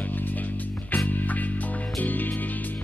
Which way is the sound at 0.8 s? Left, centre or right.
Left.